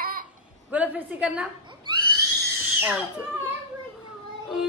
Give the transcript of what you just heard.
बोलो फिर से करना।